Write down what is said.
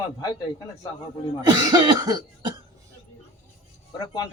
আমার ভাইটা এখানে চাপা পড়ি মারা গেছে। ওরা।